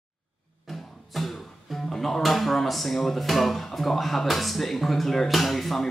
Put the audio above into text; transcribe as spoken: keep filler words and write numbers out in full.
One, two. I'm not a rapper, I'm a singer with a flow. I've got a habit of spitting quick lyrics, now you find me.